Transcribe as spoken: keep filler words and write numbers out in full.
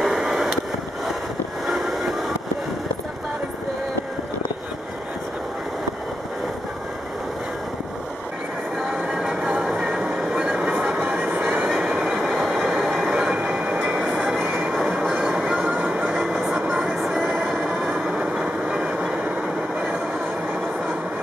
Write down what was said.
Pueden desaparecer.